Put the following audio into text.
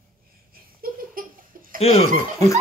Ew.